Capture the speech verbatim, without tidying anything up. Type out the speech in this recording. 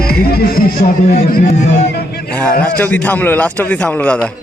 একটি একটি শট হয়ে গেছে। হ্যাঁ, লাস্ট অব্দি থামলো, লাস্ট অব্দি থামলো দাদা।